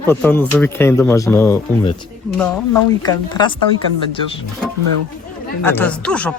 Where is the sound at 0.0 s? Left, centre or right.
Centre.